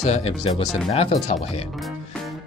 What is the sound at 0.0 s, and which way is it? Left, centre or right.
Speech, left.